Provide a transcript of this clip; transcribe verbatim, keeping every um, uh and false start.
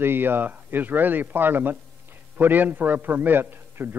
The uh, Israeli parliament put in for a permit to